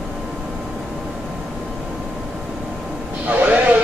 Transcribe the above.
我々は。